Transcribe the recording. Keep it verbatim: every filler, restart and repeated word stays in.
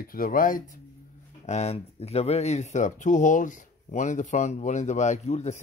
To the right, and it's a very easy setup. Two holes, one in the front, one in the back. Use the